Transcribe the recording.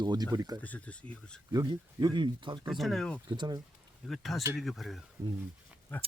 어디 버릴까요? 됐어, 됐어. 이거 여기? 여기 다 괜찮아요. 괜찮아요? 이거 다 쓰레기 버려요.